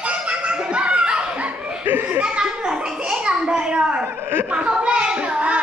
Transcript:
Đã tắm rửa sạch sẽ nằm đợi rồi mà không lên nữa.